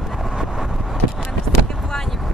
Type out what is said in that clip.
У мене стільки планів.